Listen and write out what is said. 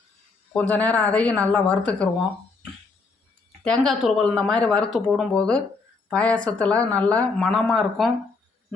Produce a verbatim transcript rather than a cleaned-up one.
கொஞ்ச நேரம் அதையும் நல்லா வறுத்துக்கிடுவோம். தேங்காய் துருவல் இந்த மாதிரி வறுத்து போடும்போது பாயாசத்தில் நல்லா மணமாக இருக்கும்.